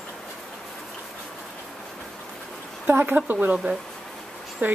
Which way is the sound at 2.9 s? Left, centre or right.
Right.